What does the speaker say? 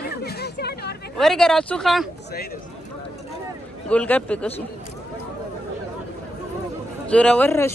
ورګه راسوخه ګلګپې کسو. زورور.